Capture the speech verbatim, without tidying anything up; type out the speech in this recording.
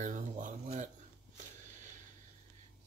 And a lot of wet.